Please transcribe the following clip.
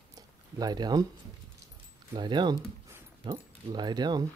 Lie down. Lie down. No, lie down.